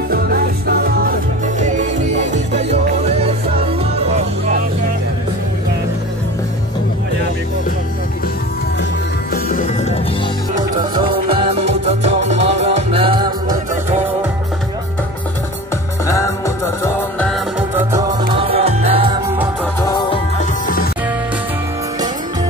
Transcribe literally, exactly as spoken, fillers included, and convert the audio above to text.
Mutatom, nem mutatom magam, nem mutatom. Nem mutatom, nem mutatom magam, nem mutatom.